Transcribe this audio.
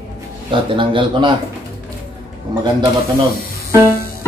Ito, tinanggal ko na. Kung maganda ba tunog.